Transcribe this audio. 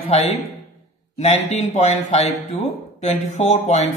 5, 19.5 to 24.